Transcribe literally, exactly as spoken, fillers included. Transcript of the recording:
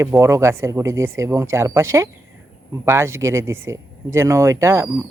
বড় গাছের গুঁড়ি দিয়েছে এবং চারপাশে বাঁশ গেড়ে দিছে, যেন এটা।